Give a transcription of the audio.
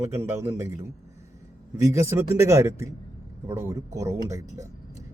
ഉണ്ടാവുന്നുണ്ടെങ്കിലും വികസനത്തിന്റെ കാര്യത്തിൽ ഇവിടെ ഒരു കുറവുണ്ടായിട്ടില്ല.